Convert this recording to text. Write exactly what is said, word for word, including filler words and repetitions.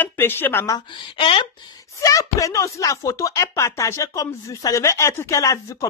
Un péché, maman. Hein? Si elle prenait aussi la photo, elle partageait comme vue, ça devait être qu'elle a vu comme.